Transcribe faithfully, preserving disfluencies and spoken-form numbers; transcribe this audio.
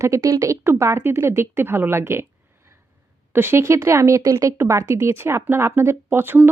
থাকে, তেলটা একটু বাড়তি দিলে দেখতে ভালো লাগে। তো সেক্ষেত্রে আমি এই তেলটা একটু বাড়তি দিয়েছি। আপনারা আপনাদের পছন্দ।